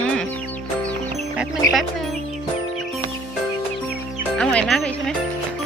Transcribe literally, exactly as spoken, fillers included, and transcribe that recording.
ม แป๊บหนึ่งแป๊บหนึ่ง อร่อยมากเลยใช่ไหม?